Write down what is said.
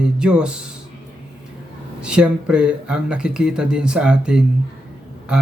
Diyos, siyempre ang nakikita din sa atin.